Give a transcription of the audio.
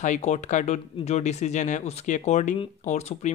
High court का जो decision है उसके अकॉर्डिंग और सुप्रीम।